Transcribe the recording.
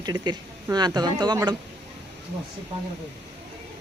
ಇಡ್ತೀರಿ. ಹಾಂ, ಅಂಥದೊಂದು ತೊಗೊಂಬಿಡಮ್.